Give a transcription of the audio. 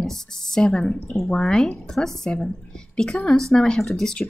7y plus 7, because now I have to distribute.